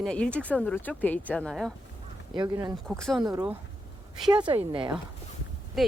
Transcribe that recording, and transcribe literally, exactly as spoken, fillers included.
그냥 일직선으로 쭉 돼 있잖아요. 여기는 곡선으로 휘어져 있네요. 근데